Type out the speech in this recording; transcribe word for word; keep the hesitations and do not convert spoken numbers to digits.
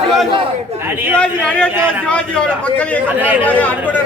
சிவாஜி நடிகர் சிவாஜியோட மக்கள் இயக்கம் சார்பாக அன்புடன்.